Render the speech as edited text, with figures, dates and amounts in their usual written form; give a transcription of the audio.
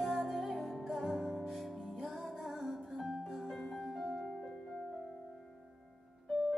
않을까 미안하단다.